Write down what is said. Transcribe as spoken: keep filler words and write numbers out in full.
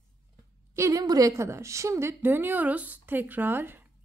Gelin buraya kadar. Şimdi dönüyoruz tekrar.